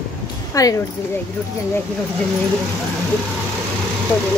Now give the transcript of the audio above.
अरे रोटी जल जाएगी, रोटी जल जाएगी, रोटी जल जाएगी, रोटी जल जाएगी।